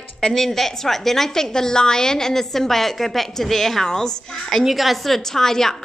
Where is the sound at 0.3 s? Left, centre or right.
Centre.